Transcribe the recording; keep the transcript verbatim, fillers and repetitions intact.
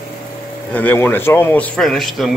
And then when it's almost finished, then